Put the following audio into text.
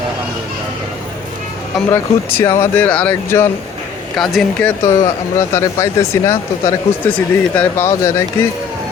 আমরা খুঁজছি আমাদের আরেকজন কাজিনকে, তো আমরা তারে পাইতেছি না, তো তারে খুঁজতেছি, দেখি তারে পাওয়া যায় নাকি।